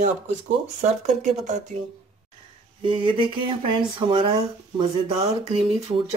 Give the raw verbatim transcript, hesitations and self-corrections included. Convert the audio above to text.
मैं आपको इसको सर्व करके बताती हूँ। ये ये देखें फ्रेंड्स, हमारा मज़ेदार क्रीमी फ्रूट।